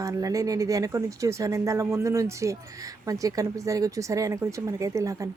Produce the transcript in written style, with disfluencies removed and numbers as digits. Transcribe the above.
నేను ఇది వెనక నుంచి చూసాను, ఇందాక ముందు నుంచి మంచిగా కనిపిస్తుంది. చూసారా, వెనక నుంచి మనకైతే ఇలా కనిపిస్తుంది.